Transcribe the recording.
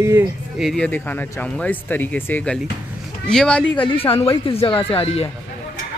ये एरिया दिखाना चाहूँगा इस तरीके से गली, ये वाली गली शानू भाई किस जगह से आ रही है?